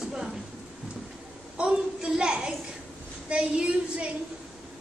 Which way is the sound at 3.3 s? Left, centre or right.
Right.